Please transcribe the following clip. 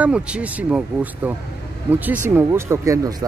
Muchísimo gusto, muchísimo gusto que nos da.